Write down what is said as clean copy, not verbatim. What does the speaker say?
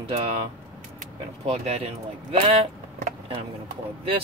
I'm going to plug that in like that, and I'm going to plug this.